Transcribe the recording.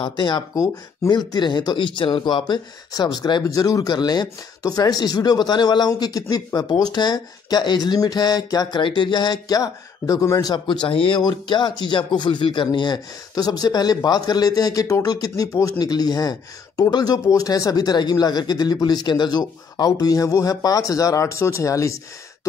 चाहते हैं आपको मिलती रहे तो इस चैनल को आप सब्सक्राइब जरूर कर लें। तो फ्रेंड्स, इस वीडियो में बताने वाला हूं कि कितनी पोस्ट है, क्या एज लिमिट है, क्या क्राइटेरिया है, क्या डॉक्यूमेंट्स आपको चाहिए और क्या चीज़ें आपको फुलफिल करनी है। तो सबसे पहले बात कर लेते हैं कि टोटल कितनी पोस्ट निकली हैं। टोटल जो पोस्ट है सभी तरह की मिलाकर के दिल्ली पुलिस के अंदर जो आउट हुई है वो है 5846। तो